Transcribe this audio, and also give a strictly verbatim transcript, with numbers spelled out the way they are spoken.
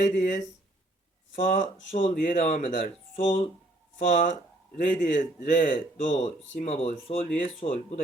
Re diyez, fa, sol diye devam eder. Sol, fa, re diyez, re, do, si bemol, sol diyez, sol. Bu da